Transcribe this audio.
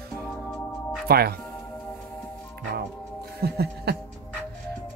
Fire. Wow.